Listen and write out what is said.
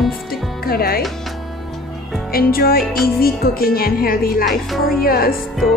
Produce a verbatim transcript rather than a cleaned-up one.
Stick kadai. Enjoy easy cooking and healthy life for years. तो।